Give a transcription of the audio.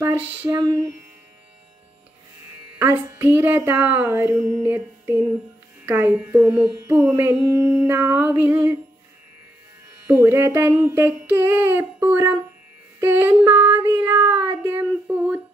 Sparsham. അസ്ഥിരതാരുണ്യത്തിൻ കയ്പുമുപ്പുമെന്നാവിൽ പുരതൻ Thekkeppuram തേന്മാവിലാദ്യം.